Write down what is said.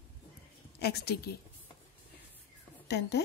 X degree. তেন্তে।